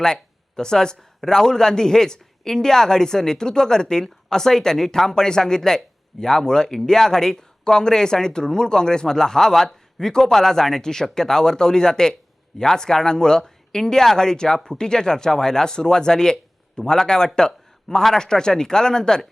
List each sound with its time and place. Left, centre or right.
0.0 s speech: centre